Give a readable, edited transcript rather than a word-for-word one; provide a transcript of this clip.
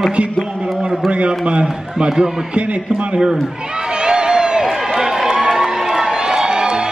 To keep going, but I want to bring out my drummer, Kenny. Come on here.